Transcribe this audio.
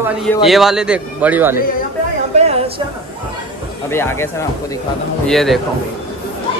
ये वाले देख, बड़ी वाले। अभी आगे से मैं आपको दिखाता हूँ, ये देखो।